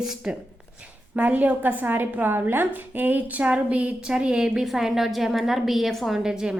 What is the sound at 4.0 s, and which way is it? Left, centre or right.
A woman's voice, centre.